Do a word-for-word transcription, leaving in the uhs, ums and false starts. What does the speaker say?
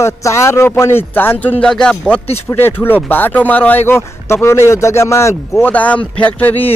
चार रोपनी चान्चुन जग्गा बत्तीस फुटे ठुलो बाटोमा रहेको। तपाईहरुले यो जग्गामा गोदाम, फ्याक्ट्री।